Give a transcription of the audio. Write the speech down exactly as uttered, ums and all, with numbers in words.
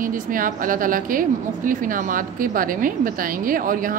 हैं, जिसमें आप अल्लाह ताला के मुख्तलिफ़ इनामात के बारे में बताएंगे और यहाँ।